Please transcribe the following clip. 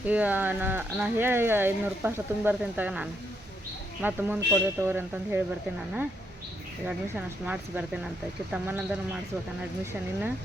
ಈಗ ನಾ ಹೇಳಿ 500 ರೂಪಾಯಿ ಅಷ್ಟು ತುಂಬಿ ಬರ್ತೀನಿ ತಗೋ ನಾನು. ಮತ್ತು ಮುಂದೆ ಕೊಡ್ರಿ ತಗೋರಿ ಅಂತಂದು ಹೇಳಿ ಬರ್ತೀನಿ ನಾನು. ಈಗ ಅಡ್ಮಿಷನ್ ಅಷ್ಟು ಮಾಡಿಸಿ ಬರ್ತೀನಂತ. ಆಕಿ ತಮ್ಮನಂದನು ಮಾಡಿಸ್ಬೇಕನ್ನ ಅಡ್ಮಿಷನ್ ಇನ್ನು.